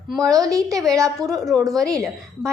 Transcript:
मळोली ते वेळापूर रोडवरील.